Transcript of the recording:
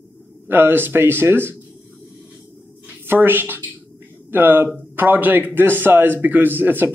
spaces. First project this size because it's a